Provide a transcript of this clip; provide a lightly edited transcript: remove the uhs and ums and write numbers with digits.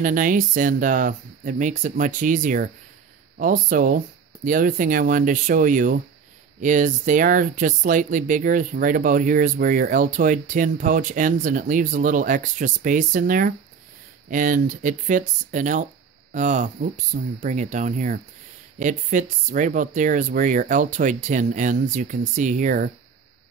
Of nice, and it makes it much easier. Also, the other thing I wanted to show you is they are just slightly bigger. Right about here is where your Altoid tin pouch ends, and it leaves a little extra space in there. And it fits an oops, let me bring it down here. It fits right about there is where your Altoid tin ends. You can see here.